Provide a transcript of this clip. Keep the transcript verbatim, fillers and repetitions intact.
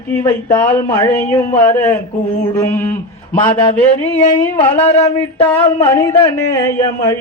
வைத்தால் மழையும் வரக்கூடும். மதவெறியை வளரவிட்டால் மனித நேயம்.